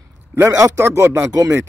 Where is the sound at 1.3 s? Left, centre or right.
Right.